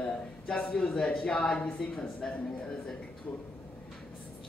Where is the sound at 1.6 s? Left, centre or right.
Left.